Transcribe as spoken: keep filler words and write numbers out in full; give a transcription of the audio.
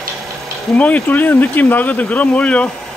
구멍이 뚫리는 느낌 나거든. 그럼 올려.